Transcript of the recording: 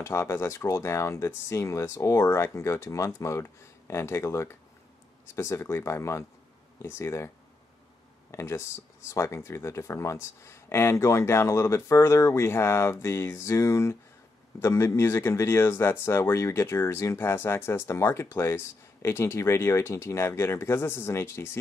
Top as I scroll down, that's seamless, or I can go to month mode and take a look specifically by month. You see there, and just swiping through the different months. And going down a little bit further, we have the Zune, the music and videos. That's where you would get your ZunePass access, the marketplace, AT&T Radio, AT&T Navigator. And because this is an HTC